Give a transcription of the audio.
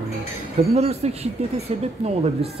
Kadınlar arasındaki şiddete sebep ne olabilir?